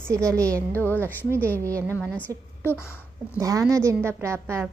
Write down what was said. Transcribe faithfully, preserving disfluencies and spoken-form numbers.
ಸಿಗಲಿ ಎಂದು ಲಕ್ಷ್ಮೀ ದೇವಿಯನ್ನು ಮನಸ್ಸಿಟ್ಟು ಧ್ಯಾನದಿಂದ ಪ್ರ.